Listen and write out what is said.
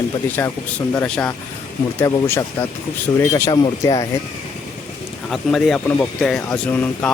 गणपतीच्या खूप सुंदर अशा मूर्त्या बघू शकतात. खूप सुरेख अशा मूर्त्या आहेत. आतमध्ये आपण बघतोय अजून काम.